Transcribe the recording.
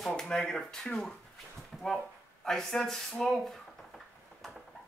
Of negative 2. Well, I said slope.